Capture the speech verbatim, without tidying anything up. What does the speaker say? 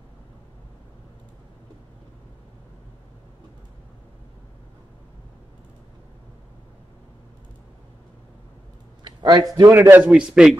All right, it's doing it as we speak.